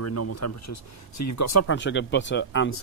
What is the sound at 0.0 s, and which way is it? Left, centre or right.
Speech, left.